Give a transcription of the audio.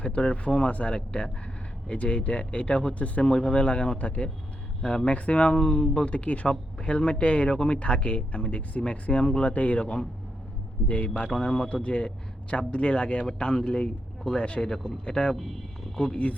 ভেতরের ফোম আছে আরেকটা, এই যে এটা হচ্ছে সেম ওইভাবে লাগানো থাকে। ম্যাক্সিমাম বলতে কি সব হেলমেটে এরকমই থাকে, আমি দেখছি ম্যাক্সিমামগুলোতে এরকম, যে এই বাটনের মতো যে চাপ দিলেই লাগে, আবার টান দিলেই খুলে আসে এরকম। এটা খুব ইজি।